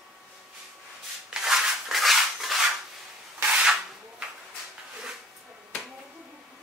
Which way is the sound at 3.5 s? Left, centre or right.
Centre.